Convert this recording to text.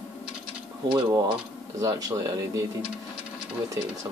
Holy water is actually irradiated. I'm going to taking some.